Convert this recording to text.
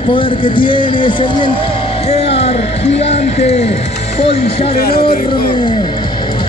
Poder que tiene ese bien Air gigante, body enorme.